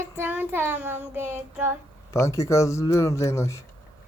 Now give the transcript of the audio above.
Saçlarımı taramam gerekiyor. Pankek hazırlıyorum Zeynoş.